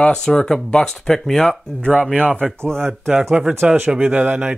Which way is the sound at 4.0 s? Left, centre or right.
Right.